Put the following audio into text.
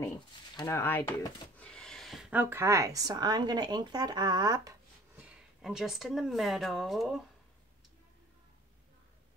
I know I do. Okay, so I'm going to ink that up, and just in the middle,